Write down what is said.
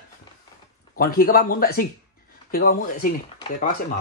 Còn khi các bác muốn vệ sinh, này thì các bác sẽ mở.